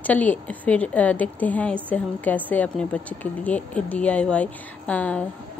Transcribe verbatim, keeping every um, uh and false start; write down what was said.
चलिए फिर देखते हैं इससे हम कैसे अपने बच्चे के लिए D I Y.